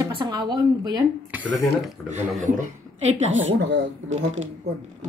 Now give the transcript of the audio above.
Pasang awa, ano ba yan? Sila niya na. Padagan ang laro. A plus. Oo, nakaduha ko kon.